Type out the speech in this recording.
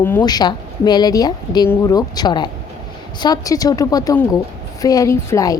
মশা malaria, dengue রোগ ছড়ায়। সবচেয়ে ছোট পতঙ্গ ফেয়ারি ফ্লাই।